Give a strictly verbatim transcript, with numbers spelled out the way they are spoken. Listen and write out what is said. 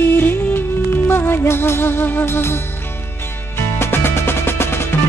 Maya.